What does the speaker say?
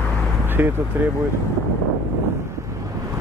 Все это требует.